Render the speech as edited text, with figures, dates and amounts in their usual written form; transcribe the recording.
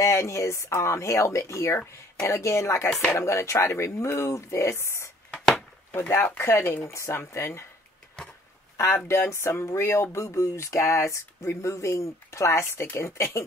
And his helmet here. And again, like I said, I'm going to try to remove this without cutting something. I've done some real boo-boos, guys, removing plastic and things.